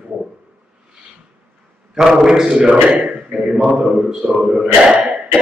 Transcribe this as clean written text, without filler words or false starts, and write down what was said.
A couple of weeks ago, maybe a month or so ago now,